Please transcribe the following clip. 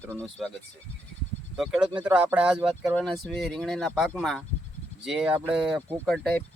મિત્રોનું સ્વાગત છે. તો ખેડૂત મિત્રો, આપણે આજ વાત કરવાના છે રીંગણીના પાકમાં જે આપણે કુકર ટાઈપ.